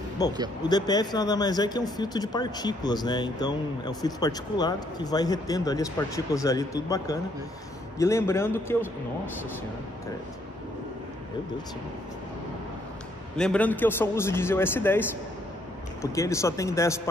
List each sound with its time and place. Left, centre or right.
0.2 s speech: centre
13.4 s speech: centre